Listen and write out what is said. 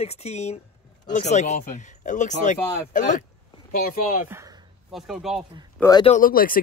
16. Looks like golfing. It looks like par 5. Par 5. Let's go golfing. Bro, I don't look like